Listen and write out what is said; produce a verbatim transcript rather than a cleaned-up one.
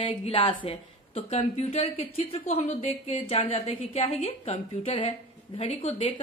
गिलास है। तो कंप्यूटर के चित्र को हम लोग देख के जान जाते हैं कि क्या है, ये कंप्यूटर है। घड़ी को देख।